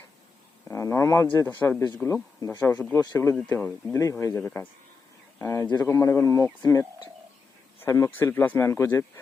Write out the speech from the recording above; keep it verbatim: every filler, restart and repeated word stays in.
Normal যে ধসার বিষগুলো, ধসার ওষুধগুলো, সেগুলো দিতে হবে, দিলেই হয়ে যাবে কাজ। যেরকম মনে করুন মক্সিমেট, সাইমক্সিল প্লাস ম্যানকোজেব।